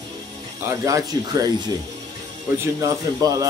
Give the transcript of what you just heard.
I got you crazy, but you're nothing but